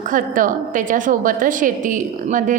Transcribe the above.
खतं, त्याच्यासोबतच शेतीमध्ये.